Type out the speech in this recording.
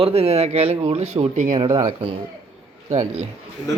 ചോറ് തിന്നതിനേക്കാളും കൂടുതൽ ഷൂട്ടിംഗ് ആണ് ഇവിടെ നടക്കുന്നത്. കണ്ടില്ലേ?